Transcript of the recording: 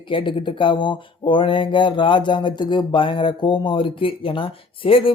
கேட்டுக்கிட்டு இருக்காவும். உடனேங்க ராஜாங்கத்துக்கு பயங்கர கோபமாக இருக்குது. ஏன்னா சேது.